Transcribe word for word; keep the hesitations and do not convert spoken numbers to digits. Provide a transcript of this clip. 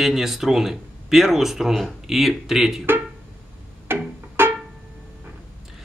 Струны. Первую струну и третью.